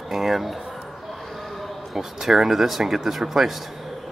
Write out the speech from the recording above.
And we'll tear into this and get this replaced.